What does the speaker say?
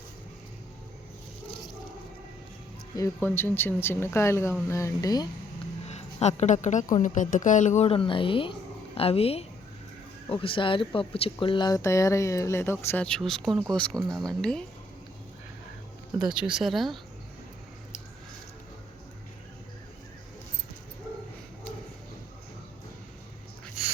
ఇవి కొంచెం చిన్న చిన్న కాయలుగా ఉన్నాయండి. అక్కడక్కడ కొన్ని పెద్ద కాయలు కూడా ఉన్నాయి. అవి ఒకసారి పప్పు చిక్కుళ్ళలాగా తయారయ్యే లేదో ఒకసారి చూసుకొని కోసుకుందామండి. ఇదో చూసారా?